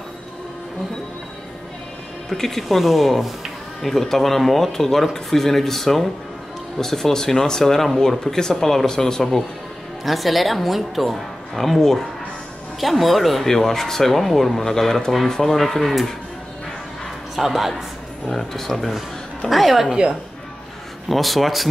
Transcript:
Por que que quando eu tava na moto, agora que eu fui ver na edição, você falou assim, não acelera amor. Por que essa palavra saiu da sua boca? Acelera muito. Amor. Que amor? Eu acho que saiu amor, mano. A galera tava me falando aqui no vídeo. Saudades. É, tô sabendo. Então, ah, eu aqui, ó. Nossa, o WhatsApp.